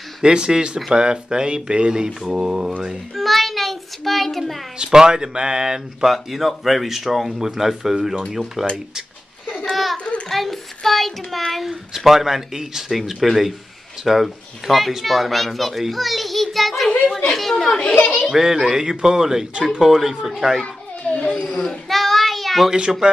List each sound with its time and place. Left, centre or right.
0.2 s speech: right
2.3 s a sound: centre
3.2 s child singing: centre
4.7 s speech: centre
6.0 s a child's voice: centre
7.3 s a sound: centre
10.3 s a child's voice: centre
11.6 s a child's voice: centre
17.9 s a child's voice: left
18.3 s a sound: centre
21.1 s baby cry: centre
21.5 s child singing: centre
21.9 s child singing: centre
22.7 s a sound: centre